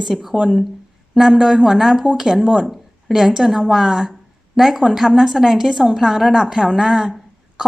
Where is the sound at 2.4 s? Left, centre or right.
Right.